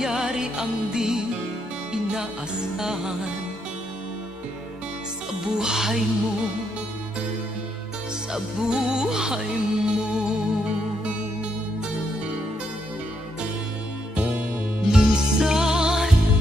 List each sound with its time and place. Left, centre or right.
0.0 s music: right
2.8 s music: centre
5.4 s speech: right
8.3 s music: right
14.9 s music: right